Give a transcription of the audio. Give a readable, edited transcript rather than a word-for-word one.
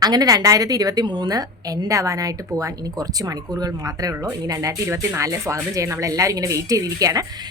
അങ്ങനെ 2023 എൻഡ് ആവാനായിട്ട് പോകാൻ ഇനി കുറച്ച് മണിക്കൂറുകൾ മാത്രമേ ഉള്ളൂ. ഇനി 2024 സ്വാഗതം ചെയ്യാൻ നമ്മളെല്ലാവരും ഇങ്ങനെ വെയിറ്റ് ചെയ്തിരിക്കുകയാണ്.